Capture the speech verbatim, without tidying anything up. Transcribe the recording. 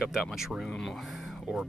Up that much room or